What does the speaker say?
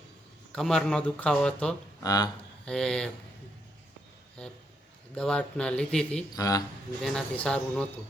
કમરનો દુખાવો હતો. એ દવા લીધી હતી. તેનાથી સારું નહોતું.